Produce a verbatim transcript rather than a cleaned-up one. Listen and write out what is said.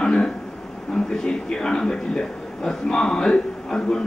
നമുക്ക് ശരിക്കും കാണാൻ പറ്റില്ല. തസ്മാൽ അതുകൊണ്ട്.